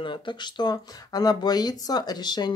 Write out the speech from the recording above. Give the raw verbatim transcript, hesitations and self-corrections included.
Так что она боится решения.